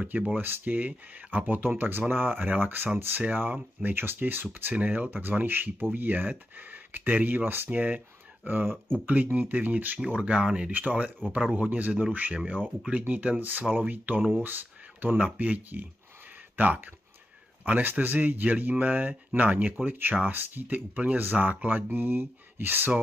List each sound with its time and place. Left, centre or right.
0.0 s speech: right
0.4 s speech: right
3.8 s speech: right
4.7 s speech: right
10.0 s speech: right
10.7 s speech: right